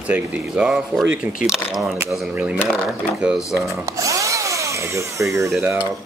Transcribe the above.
Take these off, or you can keep them on, it doesn't really matter because I just figured it out.